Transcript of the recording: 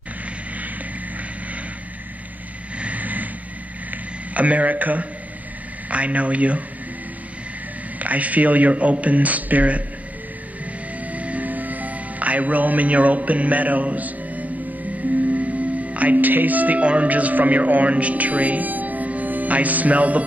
America, I know you. I feel your open spirit. I roam in your open meadows. I taste the oranges from your orange tree. I smell the